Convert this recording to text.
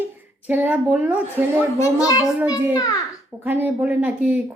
ছেলেরা বললো, ছেলের বৌমা বললো যে ওখানে বলে নাকি।